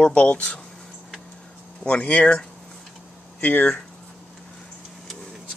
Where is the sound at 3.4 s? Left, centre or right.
Left.